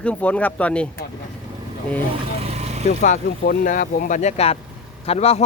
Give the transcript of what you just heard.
ครึ้มฝนครับตอนนี้ นี่ครึ้มฟ้าครึ้มฝนนะครับผมบรรยากาศคันว่า